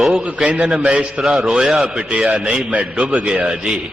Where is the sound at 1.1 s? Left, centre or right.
Centre.